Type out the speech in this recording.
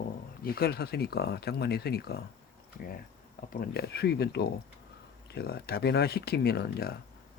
예가를 샀으니까 장만했으니까, 예, 앞으로 이제 수입은 또 제가 다변화 시키면은 이제.